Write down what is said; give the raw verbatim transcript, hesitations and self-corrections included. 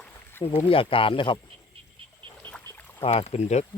ยังบ่มีอาการเลยครับ ปลาขึ้นเด็ก